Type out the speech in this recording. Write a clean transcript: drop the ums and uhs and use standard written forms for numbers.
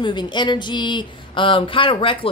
Moving energy, kind of reckless.